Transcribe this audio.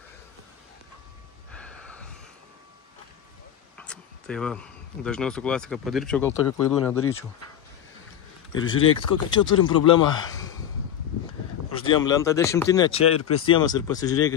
Tai va, dažniau su klasika padirbčiau, gal tokių klaidų nedaryčiau. Ir žiūrėkit, kokią čia turim problemą. Uždėjom lentą dešimtinę čia ir prie sienos ir pasižiūrėkit.